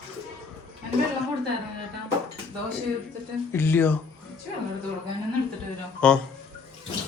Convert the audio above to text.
ഞാൻ വെള്ളം കൊടുത്തായിരുന്നു ചേട്ടാ, ദോശ എടുത്തിട്ട്. ഇല്ല. ഇച്ചിരി വെള്ളം എടുത്ത് കൊടുക്കാൻ, എടുത്തിട്ട് വരാം. ആ.